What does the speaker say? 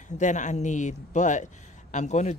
than I need, but I'm going to